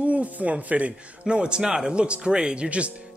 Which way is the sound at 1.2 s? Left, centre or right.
Centre.